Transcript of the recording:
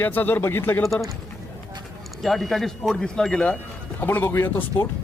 याचा जर बघितलं गेलं तर त्या ठिकाणी स्फोट दिसला गेला. आपण बघूया तो स्फोट.